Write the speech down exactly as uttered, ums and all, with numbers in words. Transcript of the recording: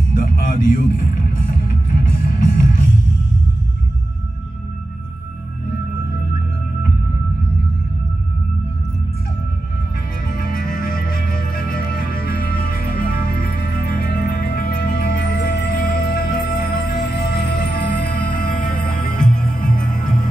The Adiyogi.